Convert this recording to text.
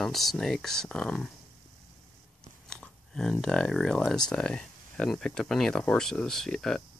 On snakes, and I realized I hadn't picked up any of the horses yet.